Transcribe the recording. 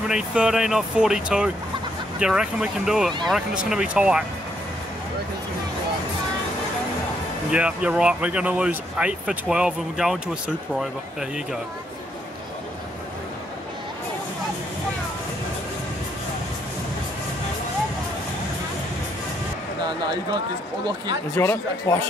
We need 13 off 42. Do you reckon we can do it? I reckon it's going to be tight. Yeah, you're right. We're going to lose 8 for 12 and we're going to a super over. There you go. No, no, you got this. Oh, lock in. He's got it. Watch.